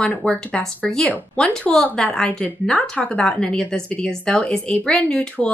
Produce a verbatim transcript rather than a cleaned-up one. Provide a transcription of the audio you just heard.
One worked best for you. One tool that I did not talk about in any of those videos though is a brand new tool.